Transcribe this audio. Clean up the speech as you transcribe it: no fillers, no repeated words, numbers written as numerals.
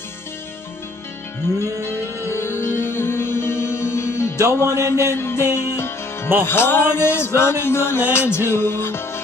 Don't want an ending. My heart is running on you.